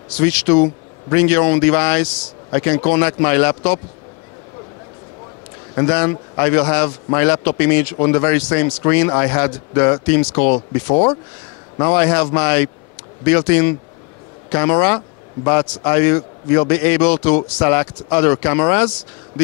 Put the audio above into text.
Switch to bring your own device. I can connect my laptop, and then I will have my laptop image on the very same screen I had the Teams call before. Now I have my built-in camera, but I will be able to select other cameras.